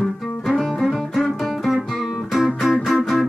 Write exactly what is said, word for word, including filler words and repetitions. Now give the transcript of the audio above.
(no speech)